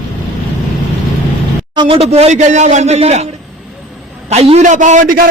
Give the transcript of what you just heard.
അങ്ങോട്ട് പോയി കഴിഞ്ഞാൽ വണ്ടി കഴിയൂല. അപ്പൊ ആ വണ്ടിക്കാരൻ.